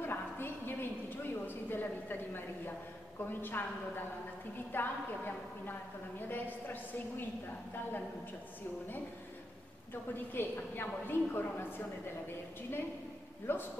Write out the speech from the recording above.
Gli eventi gioiosi della vita di Maria, cominciando dalla Natività, che abbiamo qui in alto alla mia destra, seguita dall'Annunciazione, dopodiché abbiamo l'incoronazione della Vergine, lo